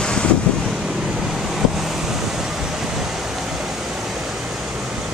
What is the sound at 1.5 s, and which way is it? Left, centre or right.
Vehicle, centre.